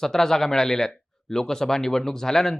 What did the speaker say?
17 जागा मिळालेल्या आहेत. लोकसभा निवडणूक झाल्यानंतर.